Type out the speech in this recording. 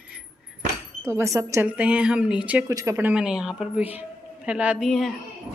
तो बस अब चलते हैं हम नीचे। कुछ कपड़े मैंने यहाँ पर भी फैला दिए हैं।